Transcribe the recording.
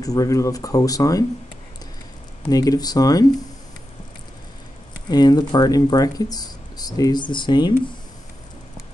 Derivative of cosine, negative sine, and the part in brackets stays the same.